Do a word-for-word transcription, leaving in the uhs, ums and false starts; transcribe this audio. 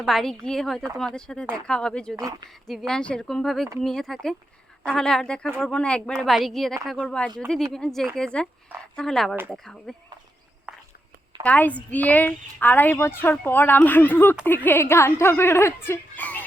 বাড়ি গিয়ে হয়তো তোমাদের সাথে দেখা হবে, যদি দিব্যাংশ এরকমভাবে ঘুমিয়ে থাকে তাহলে আর দেখা করবো না, একবারে বাড়ি গিয়ে দেখা করবো। আর যদি দিব্যাংশ জেগে যায় তাহলে আবারও দেখা হবে। গাইস, বিয়ের আড়াই বছর পর আমার মুখ থেকে এই গানটা বেরোচ্ছে।